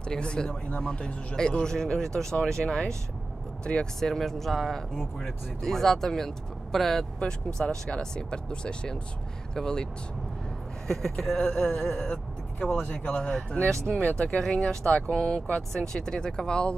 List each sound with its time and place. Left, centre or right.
0.0 s speech: centre
4.0 s speech: centre
7.2 s speech: centre
10.9 s speech: centre
11.5 s speech: centre
12.7 s speech: left
14.4 s speech: centre